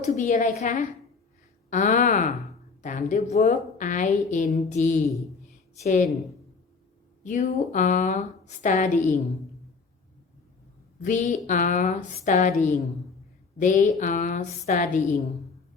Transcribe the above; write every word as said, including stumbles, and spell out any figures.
To be อะไรคะ Are ตามด้วย verb ing เช่น You are studying. We are studying. They are studying.